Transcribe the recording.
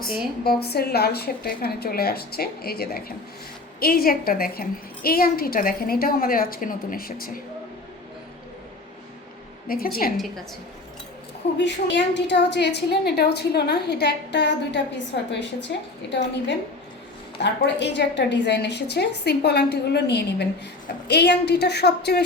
বক্সের লাল শেডটা এখানে চলে আসছে। এই যে দেখেন, এই যে একটা দেখেন, এই আংটিটা দেখেন, এটাও আমাদের আজকে নতুন এসেছে, দেখেছেন? ঠিক আছে। খুবই সুন্দর। এই আংটিটাও চেয়েছিলেন, এটাও ছিল না, এটা একটা দুইটা পিস হয়তো এসেছে, এটাও নেবেন। তারপরে এই যে একটা ডিজাইন এসেছে, সিম্পল আংটিগুলো নিয়ে নেবেন। এই আংটিটা সবচেয়ে